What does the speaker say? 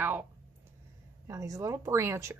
Now these little branches,